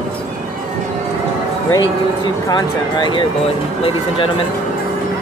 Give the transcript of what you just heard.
Great YouTube content right here, boys, ladies and gentlemen.